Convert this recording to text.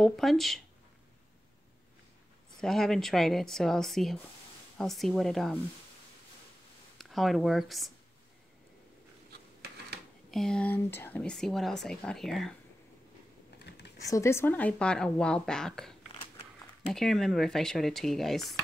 Holepunch. So I haven't tried it, so I'll see what it how it works. And let me see what else I got here. So this one I bought a while back. I can't remember if I showed it to you guys.